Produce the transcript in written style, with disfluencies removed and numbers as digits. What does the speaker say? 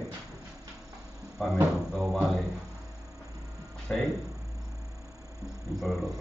Para menos 2 vale 6. Y por el otro.